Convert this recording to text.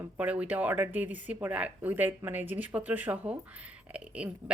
পরে ওইটা অর্ডার দিয়ে দিচ্ছি। পরে আর ওই দায়িত্ব মানে জিনিসপত্র সহ।